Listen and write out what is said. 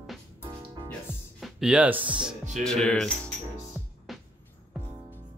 Yes. Yes. Cheers. Cheers. Cheers.